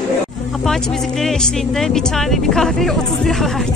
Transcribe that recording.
Apache müzikleri eşliğinde bir çay ve bir kahveye 30 lira verdim.